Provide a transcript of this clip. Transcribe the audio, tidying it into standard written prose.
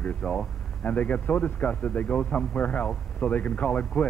Or so, and they get so disgusted they go somewhere else so they can call it quits.